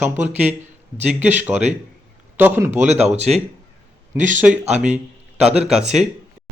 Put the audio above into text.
সম্পর্কে জিজ্ঞেস করে, তখন বলে দাও যে নিশ্চয়ই আমি তাদের কাছে।